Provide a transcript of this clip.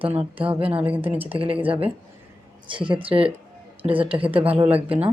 নাড়তে হবে, নাহলে কিন্তু নিচে থেকে লেগে যাবে, সেক্ষেত্রে ডেজার্টটা খেতে ভালো লাগবে না।